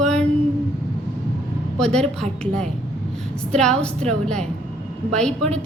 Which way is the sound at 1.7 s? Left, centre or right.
Centre.